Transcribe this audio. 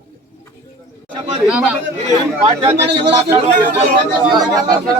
Party అధ్యక్షులు మాట్లాడాలి.